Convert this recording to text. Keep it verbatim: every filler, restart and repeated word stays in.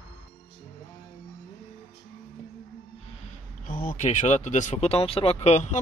Ok, și odată desfăcut am observat că